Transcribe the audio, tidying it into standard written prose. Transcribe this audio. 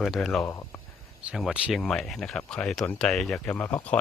อดอยหล่อ จังหวัดเชียงใหม่นะครับ ใครสนใจอยากจะมาพักผ่อน